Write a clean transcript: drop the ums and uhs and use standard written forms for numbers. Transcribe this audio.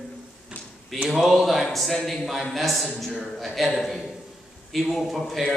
Behold, I am sending my messenger ahead of you. He will prepare